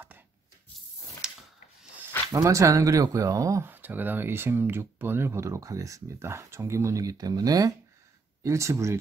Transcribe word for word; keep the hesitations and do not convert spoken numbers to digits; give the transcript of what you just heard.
같아. 만만치 않은 글이었고요. 자, 그 다음에 이십육 번을 보도록 하겠습니다. 정기문이기 때문에 일치불일치.